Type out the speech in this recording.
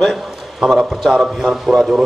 में हमारा प्रचार अभियान पूरा जोरों।